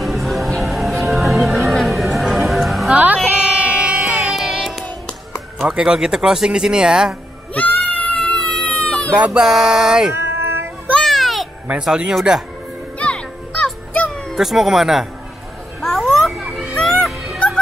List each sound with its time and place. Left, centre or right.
0.0 s music: centre
2.9 s music: right; by 4.8 s centre
5.7 s speech: centre
7.5 s a sound: left
9.1 s speech: centre
10.1 s cat: right
11.1 s a sound: centre
11.8 s speech: centre
13.0 s music: centre
14.3 s speech: centre
15.8 s children playing: centre
16.7 s music: centre